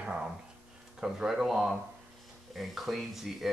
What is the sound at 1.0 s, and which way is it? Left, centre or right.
Speech, centre.